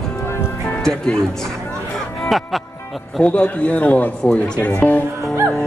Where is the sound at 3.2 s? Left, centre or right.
Left.